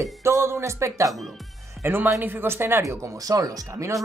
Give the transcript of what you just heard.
Todo un espectáculo. En un magnífico escenario como son los Caminos.